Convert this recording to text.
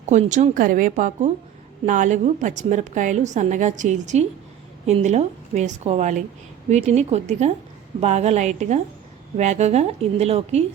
కొంచెం కరివేపాకు, 4 పచ్చిమిరపకాయలు సన్నగా చీల్చి ఇందులో వేసుకోవాలి. వీటిని కొద్దిగా బాగా లైట్గా వేగగా ఇందులోకి.